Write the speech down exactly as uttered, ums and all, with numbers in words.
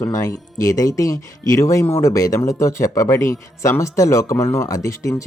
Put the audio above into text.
ఉన్నాయి. ఏదైతే ఇరవై మూడు భేదములతో చెప్పబడి సమస్త లోకములను అధిష్ఠించి.